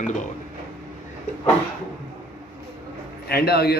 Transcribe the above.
दबाव वाले। एंड आ गया।